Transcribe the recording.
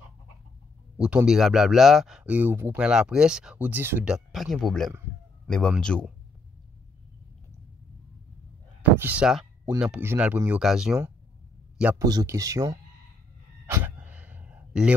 Ou tonbe rablabla, ou pran laprès, ou di sou dat. Pa gen pwoblèm. Men ban m di w. Poukisa ou nan jounal Premye Okazyon, y ap poze w kesyon, lè.